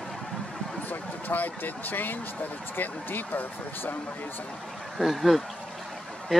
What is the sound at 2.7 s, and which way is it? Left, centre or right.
Speech, left.